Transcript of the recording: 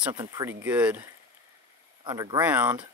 Something pretty good underground.